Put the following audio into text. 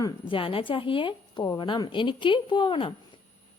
ജാന ചാഹിയെ പോവണം, എനിക്ക് പോവണം.